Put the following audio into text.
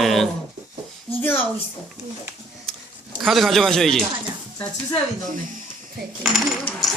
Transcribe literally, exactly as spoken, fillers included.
이 등 하고 있어. 카드 가져가셔야지. 자, 주사위 너네.